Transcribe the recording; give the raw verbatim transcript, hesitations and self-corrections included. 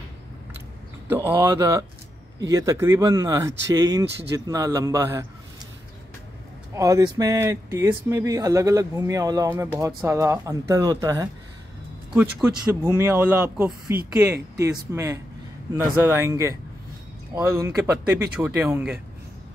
तो और ये तकरीबन छः इंच जितना लंबा है। और इसमें टेस्ट में भी अलग अलग भूमि आंवलाओं में बहुत सारा अंतर होता है। कुछ कुछ भूमि आंवला आपको फीके टेस्ट में नज़र आएंगे और उनके पत्ते भी छोटे होंगे।